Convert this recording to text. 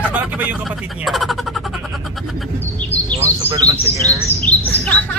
Malaki ba yung kapatid niya? Wow, sobra naman sa air.